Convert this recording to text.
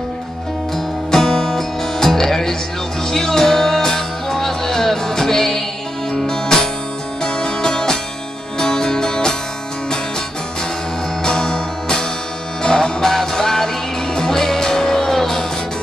There is no cure for the pain. Oh, my body will.